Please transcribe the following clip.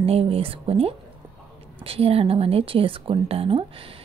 వేసుకుని క్షీరాన్నం అనేది చేసుకుంటాను.